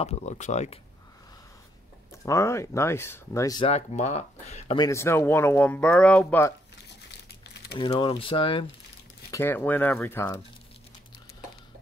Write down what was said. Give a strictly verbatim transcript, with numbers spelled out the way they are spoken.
It looks like. All right, nice. Nice Zach Mott. I mean, it's no one oh one Burrow, but you know what I'm saying? Can't win every time.